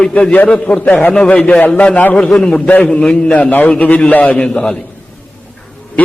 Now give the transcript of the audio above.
ইটা জিয়ারত করতে খানো পাইলে আল্লাহ না করছইন, মুর্দায় হুনইন না, নাউজুবিল্লাহ মিন যালিক।